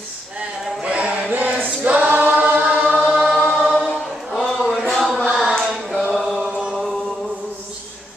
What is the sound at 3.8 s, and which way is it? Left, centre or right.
Choir, centre.